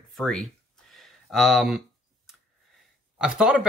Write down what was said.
Free. I've thought